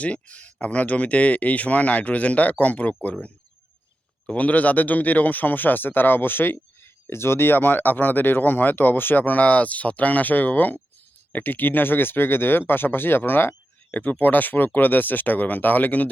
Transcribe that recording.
আপনার জমিতে এই সময় নাইট্রোজেনটা কম প্রয়োগ করবেন। তো বন্ধুরা, যাদের জমিতে এরকম সমস্যা আছে তারা অবশ্যই যদি আপনাদের এরকম হয় তো অবশ্যই আপনারা ছত্রাকনাশক এবং একটি কীটনাশক স্প্রে করে দেবেন। পাশাপাশি আপনারা একটু পটাশ প্রয়োগ করে দেওয়ার চেষ্টা করবেন, তাহলে কিন্তু।